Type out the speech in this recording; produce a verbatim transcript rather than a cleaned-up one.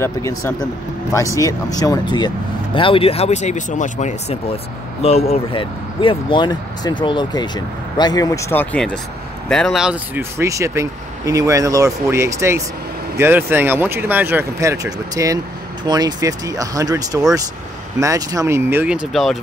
Up against something. If I see it, I'm showing it to you. But how we do, how we save you so much money is simple. It's low overhead. We have one central location right here in Wichita, Kansas. That allows us to do free shipping anywhere in the lower forty-eight states. The other thing, I want you to imagine our competitors with ten, twenty, fifty, a hundred stores. Imagine how many millions of dollars of